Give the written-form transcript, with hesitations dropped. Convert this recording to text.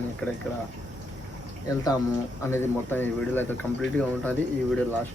ఎక్కడెక్కడ వెళ్తాము అనేది మొత్తం ఈ వీడియోలో అయితే కంప్లీట్గా ఉంటుంది. ఈ వీడియో లాస్ట్.